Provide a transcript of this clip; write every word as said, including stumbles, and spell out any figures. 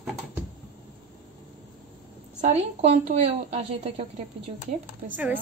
Sarinha, enquanto eu ajeito aqui, eu queria pedir o quê pro pessoal?